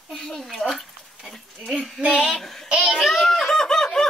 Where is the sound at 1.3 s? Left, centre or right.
Left.